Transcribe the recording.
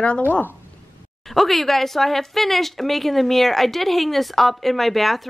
On the wall. Okay, you guys, so I have finished making the mirror. I did hang this up in my bathroom.